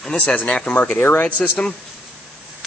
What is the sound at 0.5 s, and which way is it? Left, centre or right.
Speech, centre.